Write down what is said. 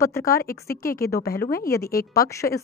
पत्रकार एक सिक्के के दो पहलू हैं। यदि एक पक्ष इस